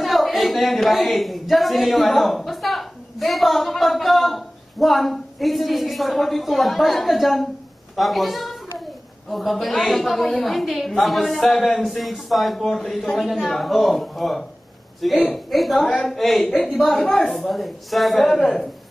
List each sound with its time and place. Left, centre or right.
0.0 s a woman's voice: centre
7.9 s a sound: centre
9.3 s a man's voice: centre